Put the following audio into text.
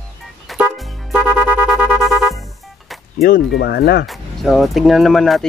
Yun, gumana. So, tignan naman natin.